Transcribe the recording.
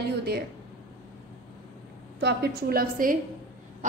there. तो आपके true love से।